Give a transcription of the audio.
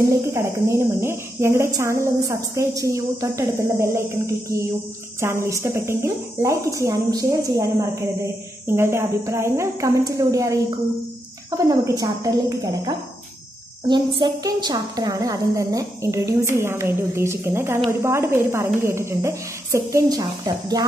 ലേക്ക് കടക്കുന്നതിന് മുന്നേ ഞങ്ങളുടെ ചാനൽ ഒന്ന് സബ്സ്ക്രൈബ് ചെയ്യൂ, തൊട്ടടുത്തുള്ള bell icon click ചെയ്യൂ. ചാനൽ ഇഷ്ടപ്പെട്ടെങ്കിൽ ലൈക്ക് ചെയ്യാനും ഷെയർ ചെയ്യാനും മറക്കരുത്. നിങ്ങളുടെ അഭിപ്രായങ്ങൾ കമൻറ്റിലൂടെ അറിയിക്കൂ. അപ്പം നമുക്ക് ചാപ്റ്ററിലേക്ക് കടക്കാം. ഞാൻ സെക്കൻഡ് ചാപ്റ്ററാണ് ആദ്യം തന്നെ ഇൻട്രൊഡ്യൂസ് ചെയ്യാൻ വേണ്ടി ഉദ്ദേശിക്കുന്നത്. കാരണം ഒരുപാട് പേര് പറഞ്ഞു കേട്ടിട്ടുണ്ട് സെക്കൻഡ് ചാപ്റ്റർ.